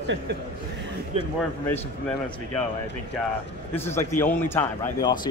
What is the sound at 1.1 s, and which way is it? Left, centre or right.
Speech, right.